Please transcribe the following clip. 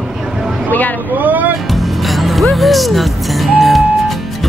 We got it. I know it's nothing new.